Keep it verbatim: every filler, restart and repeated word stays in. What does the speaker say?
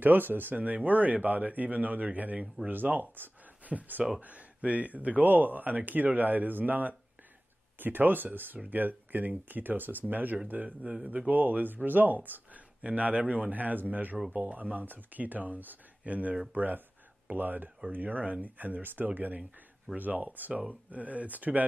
Ketosis, and they worry about it even though they're getting results. So the, the goal on a keto diet is not ketosis or get, getting ketosis measured. The, the, the goal is results. And not everyone has measurable amounts of ketones in their breath, blood, or urine, and they're still getting results. So it's too bad.